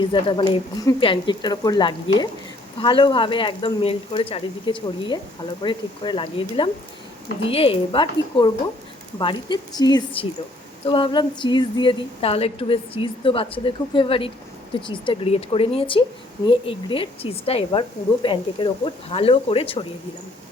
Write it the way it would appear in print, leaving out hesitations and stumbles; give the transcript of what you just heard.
পিৎজাটা মানে প্যানকেকটার ওপর লাগিয়ে ভালোভাবে একদম মেল্ট করে চারিদিকে ছড়িয়ে ভালো করে ঠিক করে লাগিয়ে দিলাম। দিয়ে এবার কি করব, বাড়িতে চিজ ছিল তো ভাবলাম চিজ দিয়ে দিই, তাহলে একটু বেশ চিজ তো বাচ্চাদের খুব ফেভারিট। তো চিজটা গ্রেট করে নিয়েছি, নিয়ে এই গ্রেট চিজটা এবার পুরো প্যানকেকের ওপর ভালো করে ছড়িয়ে দিলাম।